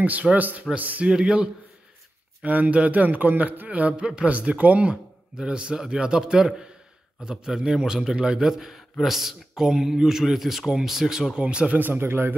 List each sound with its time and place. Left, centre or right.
0.0 s a man's voice: right
1.0 s speech: centre
2.4 s a man's voice: right
4.0 s speech: centre
4.3 s speech: right; by 11.4 s centre
11.4 s speech: right
11.7 s speech: right